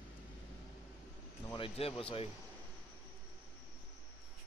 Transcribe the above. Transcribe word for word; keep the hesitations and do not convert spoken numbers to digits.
And then what I did was I